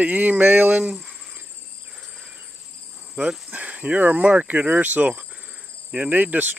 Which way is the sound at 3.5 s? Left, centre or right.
Right.